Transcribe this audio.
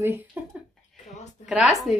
Красный. Красный.